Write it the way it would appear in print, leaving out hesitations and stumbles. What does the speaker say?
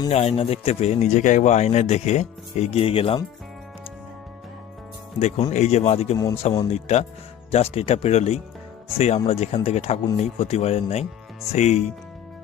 আয়না দেখতে পেয়ে নিজেকে একবার আয়নায় দেখে এগিয়ে গেলাম। দেখুন এই যে বাঁদিকে মনসা মন্দিরটা, জাস্ট এটা পেরোলেই সেই আমরা যেখান থেকে ঠাকুর নেই প্রতিবারের নাই সেই।